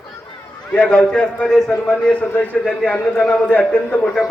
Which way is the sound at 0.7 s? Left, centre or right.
Centre.